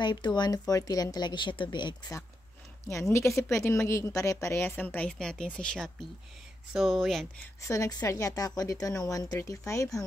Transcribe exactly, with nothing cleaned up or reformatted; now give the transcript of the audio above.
To one forty lang talaga siya to be exact. Yan. Hindi kasi pwedeng magiging pare-parehas ang price natin sa Shopee. So, yan. So, nag-start yata ako dito ng one thirty-five.